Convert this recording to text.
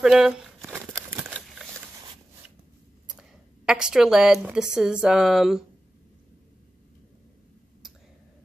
Extra lead. This is